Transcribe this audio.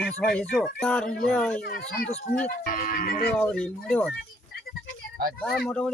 সবাই এসো। আর ইয়ে ওই সন্তোষ পণ্ডিত মোড়ে বাবরি মোড়ে। হ্যাঁ, মোটামুটি।